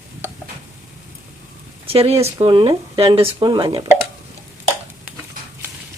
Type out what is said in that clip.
ചെറിയ സ്പൂണിന് 2 സ്പൂൺ മഞ്ഞൾപ്പൊടി.